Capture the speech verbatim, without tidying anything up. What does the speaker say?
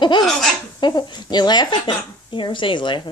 You're laughing? You hear him say he's laughing.